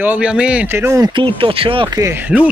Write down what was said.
Ovviamente non tutto ciò che luce.